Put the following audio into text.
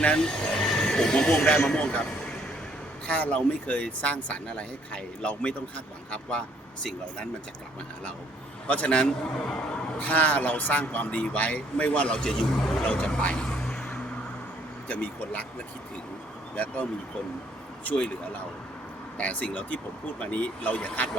นั้น ปลูกมะม่วงได้มะม่วงครับ ถ้าเราไม่เคยสร้างสรรค์อะไรให้ใคร เราไม่ต้องคาดหวังครับว่าสิ่งเหล่านั้นมันจะกลับมาหาเรา เพราะฉะนั้น ถ้าเราสร้างความดีไว้ ไม่ว่าเราจะอยู่หรือเราจะไป จะมีคนรักและคิดถึง และก็มีคนช่วยเหลือเรา แต่สิ่งเราที่ผมพูดมานี้เราอย่าคาดหวัง